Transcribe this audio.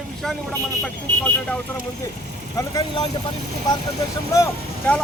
విషయాన్ని కూడా మనం పట్టించుకోవాల్సిన అవసరం ఉంది. కనుక ఇలాంటి పరిస్థితి భారతదేశంలో చాలా.